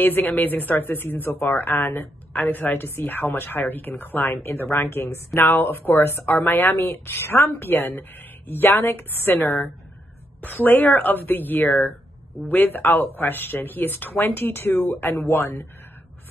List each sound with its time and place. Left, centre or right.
0.0 s speech: left
15.1 s speech: left